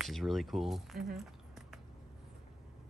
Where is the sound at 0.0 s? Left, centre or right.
Centre.